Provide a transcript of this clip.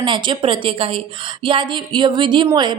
करण्याचे प्रतीक आहे. या विधीमुळे.